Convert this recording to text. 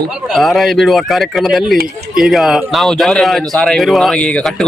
ತಾರಾಯಿ ಬಿಡುವ ಕಾರ್ಯಕ್ರಮದಲ್ಲಿ ಈಗ ನಾವು ಜಾಲಿಯಲ್ಲಿ ತಾರಾಯಿ ಬಿಡುವ ನಮಗೆ ಈಗ ಕಟ್ಟು.